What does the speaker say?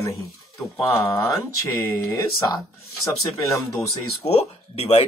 नहीं। तो 5 6 7, सबसे पहले हम 2 से इसको डिवाइड।